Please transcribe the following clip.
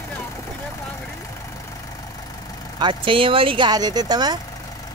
अच्छा ये वाली कहा रहे थे तुम्हें?